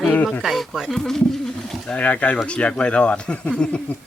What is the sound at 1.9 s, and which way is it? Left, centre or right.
Speech, left.